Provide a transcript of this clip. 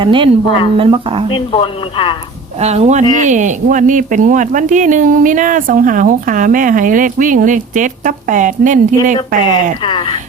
เน้นบนแมันบ่ค่ะ เน้นบนค่ะ งวดนี้เป็นงวดวันที่ 1 มีนา2565แม่ให้เลขวิ่งเลข7กับ8เน้นที่เลข8 ค่ะ